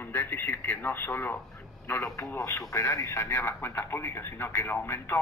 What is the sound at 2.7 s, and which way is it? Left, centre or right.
Speech, left.